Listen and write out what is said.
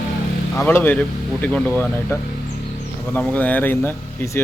അവൾ വരും കൂട്ടിക്കൊണ്ട് പോകാനായിട്ട്. അപ്പോൾ നമുക്ക് നേരെ ഇന്ന്.